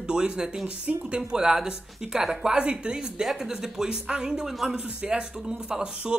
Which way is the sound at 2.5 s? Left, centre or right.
Right.